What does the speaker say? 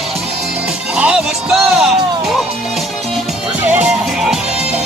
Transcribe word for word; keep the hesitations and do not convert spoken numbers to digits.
아, 맛있다!